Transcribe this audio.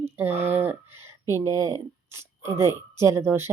പിന്നെ ഇത് ജലദോഷം.